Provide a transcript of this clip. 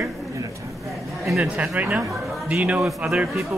In a tent. In the tent right now? Do you know if other people